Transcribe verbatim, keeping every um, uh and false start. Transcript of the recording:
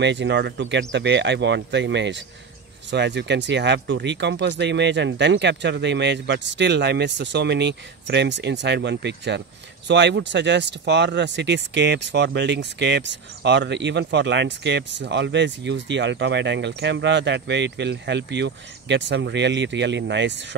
Image in order to get the way I want the image. So as you can see, I have to recompose the image and then capture the image, but still I miss so many frames inside one picture. So I would suggest for cityscapes, for buildingscapes, or even for landscapes, always use the ultra wide angle camera. That way it will help you get some really really nice shots.